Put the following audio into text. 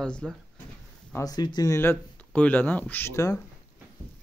Azizlar. Светильник lar qo'yiladi 3 ta.